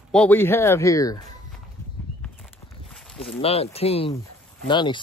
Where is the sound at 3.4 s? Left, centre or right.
Centre.